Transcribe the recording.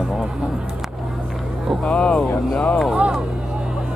Of all time. Oh no.